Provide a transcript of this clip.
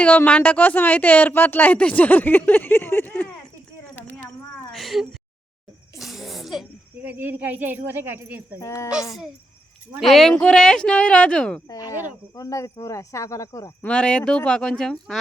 ఇగో మంట కోసం అయితే ఏర్పాట్లు అయితే జరిగింది. ఇక దీనికైతే ఎటు పోతే గట్టి తీస్తుంది. ఏం కూర వేసినావు ఈరోజు? ఉన్నది కూర, చేపల కూర. మరి ఎద్దుపా కొంచెం.